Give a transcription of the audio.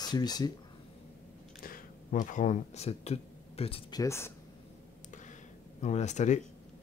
Celui-ci, on va prendre cette toute petite pièce, on va l'installer.